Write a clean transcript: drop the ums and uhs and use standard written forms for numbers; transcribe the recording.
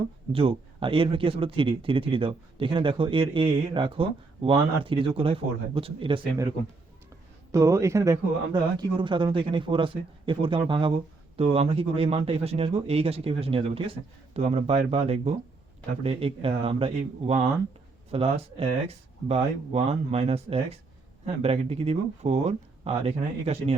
যোগ, আর এর কি আছে বলো? Three, three three দাও। তো এখানে দেখো, এর এ রাখো, ওয়ান আর থ্রি যোগ করলে হয় ফোর হয়, বুঝছো? এটা সেম এরকম। তো এখানে দেখো, আমরা কি করবো? সাধারণত এখানে ফোর আছে, এই ফোরকে আমরা ভাঙাবো। তো আমরা কি করবো? এই মানটা এই পাশে নিয়ে আসবো, এই পাশে এই পাশে নিয়ে যাবো, ঠিক আছে? তো আমরা বাইয়ের বা লিখবো, তারপরে আমরা এই one plus x by one minus x, হ্যাঁ, ব্র্যাকেট দিকে দিব ফোর, আর এখানে একাশে নিয়ে।